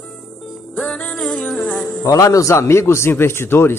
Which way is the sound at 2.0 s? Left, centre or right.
Left.